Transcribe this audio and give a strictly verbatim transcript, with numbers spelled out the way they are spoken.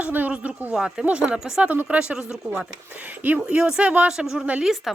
Бажано його роздрукувати. Можна написати, ну краще роздрукувати. І, і оце вашим журналістам.